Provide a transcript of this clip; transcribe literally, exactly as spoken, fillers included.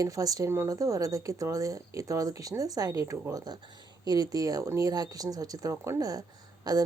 First ಏನು ಮಾಡೋದು, ಹೊರದಕ್ಕಿ ತೊಳೆದು ತೊಳೆದು ಕಿಶಿಂದ ಸೈಡ್ ಇಟ್ಕೊಳ್ಳೋದು. ಈ ರೀತಿ ನೀರು ಹಾಕಿ ಸ್ವಚ್ಛ ತೊಳ್ಕೊಂಡು ಅದನ್ನು.